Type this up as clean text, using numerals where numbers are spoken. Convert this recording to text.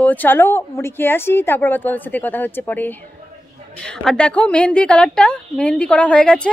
তো চলো মুড়ি খেয়ে আসি, তারপর আবার তোমাদের সাথে কথা হচ্ছে পরে। আর দেখো মেহেন্দির কালারটা, মেহেন্দি করা হয়ে গেছে।